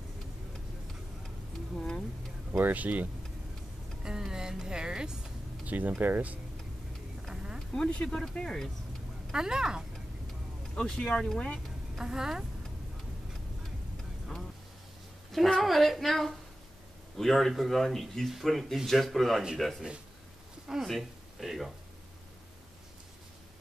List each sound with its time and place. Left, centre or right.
1.8 s speech: centre
2.5 s speech: right
4.0 s speech: centre
5.7 s speech: right
7.2 s insect: centre
7.7 s speech: centre
9.3 s speech: centre
10.7 s speech: centre
12.0 s speech: centre
15.3 s speech: centre